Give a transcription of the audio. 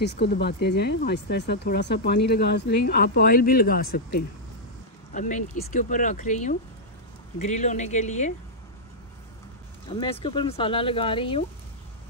इसको दबाते जाएं आहिस्ता आहिस्ता, थोड़ा सा पानी लगा लें, आप ऑयल भी लगा सकते हैं। अब मैं इसके ऊपर रख रही हूँ ग्रिल होने के लिए। अब मैं इसके ऊपर मसाला लगा रही हूँ।